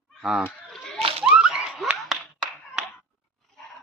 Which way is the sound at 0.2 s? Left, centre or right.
Centre.